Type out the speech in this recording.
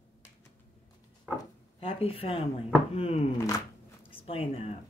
Happy family. Explain that.